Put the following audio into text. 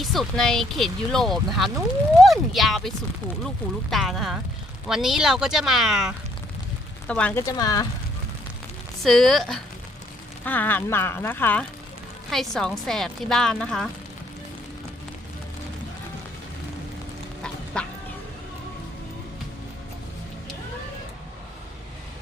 สุดในเขตยุโรปนะคะนู่นยาวไปสุดหูลูกหูลูกตานะคะ วันนี้เราก็จะมา ตะวันก็จะมา ซื้อ อาหารหมานะคะ ให้สองแสบที่บ้านนะคะ ไปไป